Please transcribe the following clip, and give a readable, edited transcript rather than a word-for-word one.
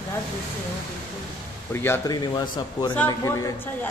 घर जैसे हो बिल्कुल। और यात्री निवास आपको रहने के लिए? अच्छा।